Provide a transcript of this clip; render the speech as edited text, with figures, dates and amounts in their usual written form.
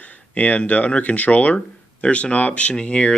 And under controller, there's an option here.